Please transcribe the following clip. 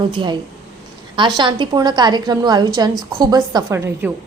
ધ્યેય. આ શાંતિપૂર્ણ કાર્યક્રમનું આયોજન ખૂબ જ સફળ રહ્યું.